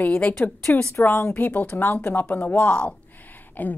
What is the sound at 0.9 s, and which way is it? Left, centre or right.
Speech, left.